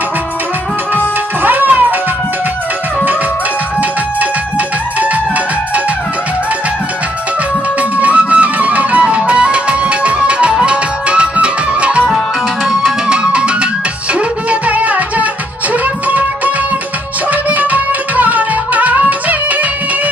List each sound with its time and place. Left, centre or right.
0.9 s music: right
8.3 s music: right
13.1 s music: right
17.3 s music: right